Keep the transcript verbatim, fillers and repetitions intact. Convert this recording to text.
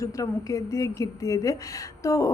ওষুধটা মুখে দিয়ে ঘিট দিয়ে দে। তো।